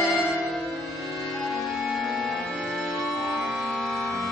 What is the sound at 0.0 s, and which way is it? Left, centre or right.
Music, centre.